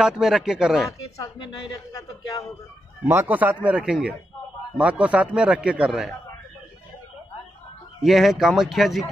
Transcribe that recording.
साथ में रख के कर रहे हैं। माँ के साथ में नहीं रखेगा तो क्या होगा? माँ को साथ में रखेंगे, माँ को साथ में रख के कर रहे हैं। ये है कामाख्या जी।